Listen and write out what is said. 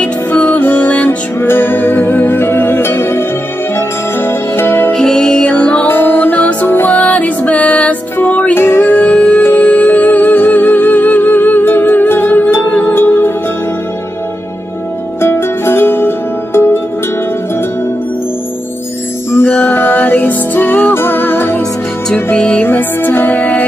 Faithful and true. He alone knows what is best for you. God is too wise to be mistaken.